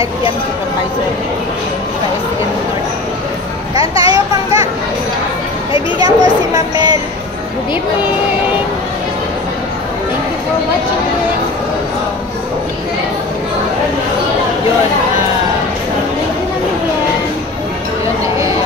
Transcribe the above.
Yan, supervisor. Sa SM North. Kain tayo, Pangga. Kaibigan ko si Mamel. Good evening. Thank you for watching. Yun, Thank you, Ma'am Vivian. Yun eh.